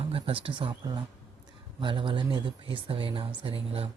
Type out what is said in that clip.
வாங்க ஃபஸ்ட்டு சாப்பிட்லாம். வள வளன்னு எதுவும் பேச வேணாம், சரிங்களா?